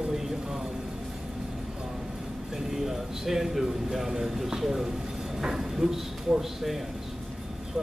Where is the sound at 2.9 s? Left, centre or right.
Centre.